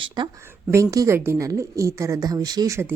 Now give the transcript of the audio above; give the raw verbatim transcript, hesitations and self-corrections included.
ಇಷ್ಟ. ಬೆಂಕಿಗಡ್ಡಿನಲ್ಲಿ ಈ ಥರದ ವಿಶೇಷ.